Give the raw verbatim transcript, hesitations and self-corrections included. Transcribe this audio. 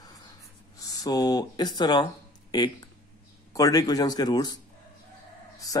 सो, इस तरह एक क्वाड्रेटिक इक्वेशंस के रूट्स।